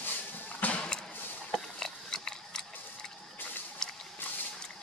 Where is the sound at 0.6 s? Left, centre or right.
Left.